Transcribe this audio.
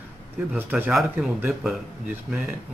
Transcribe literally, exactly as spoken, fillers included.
ये भ्रष्टाचार के मुद्दे पर जिसमें।